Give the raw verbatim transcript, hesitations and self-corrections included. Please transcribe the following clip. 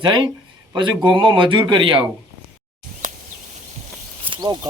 જઈ પછી ગોમમાં મજૂર કરી આવું. બહુ.